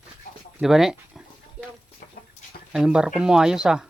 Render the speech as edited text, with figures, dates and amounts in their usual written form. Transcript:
Di ba, ne? Ay, yung barko mo ayos ah.